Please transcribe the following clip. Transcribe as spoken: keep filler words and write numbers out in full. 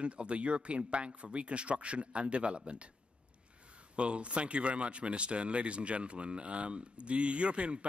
Of the European Bank for Reconstruction and Development. Well, thank you very much, Minister, and ladies and gentlemen. Um, the European